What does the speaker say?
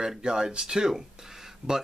Guides too. But